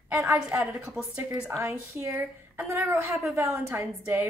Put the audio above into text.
And I just added a couple stickers on here, and then I wrote Happy Valentine's Day.